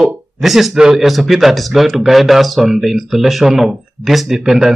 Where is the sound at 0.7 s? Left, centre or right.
Centre.